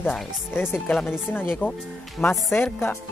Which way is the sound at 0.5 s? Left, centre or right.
Left.